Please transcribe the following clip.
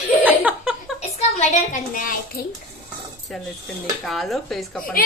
इसका मर्डर करना है I think. चलो इसको निकालो, फिर इसको अपन।